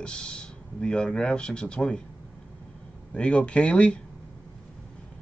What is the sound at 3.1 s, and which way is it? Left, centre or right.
Speech, centre.